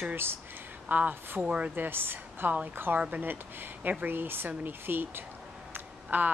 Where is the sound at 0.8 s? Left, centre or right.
Right.